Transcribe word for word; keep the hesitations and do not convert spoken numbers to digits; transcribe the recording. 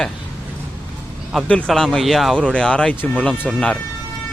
அப்துல் கலாம் ஐயா அவருடைய ஆராய்ச்சி மூலம் சொன்னார்.